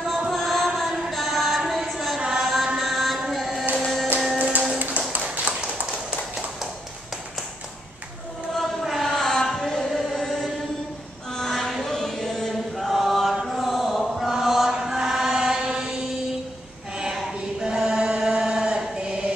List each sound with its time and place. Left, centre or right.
0.1 s chant: centre
1.6 s a sound: centre
2.1 s music: centre
2.8 s mantra: centre
3.8 s music: centre
4.4 s music: right
5.1 s tap: right
8.5 s chant: centre